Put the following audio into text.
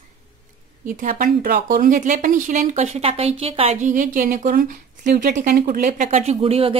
इथे आपण ड्रॉ करून घेतलंय, पण ही शिलाई कशी टाकायची काळजी घे, जेणेकरून स्लीवच्या ठिकाणी कुठल्याही प्रकारची गुडी वगैरे.